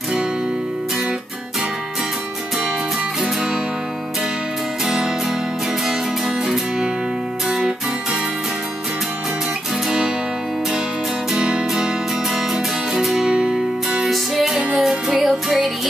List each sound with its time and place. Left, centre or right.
4.8 s music: centre
9.8 s music: centre
11.3 s music: centre
12.9 s music: centre
14.1 s music: centre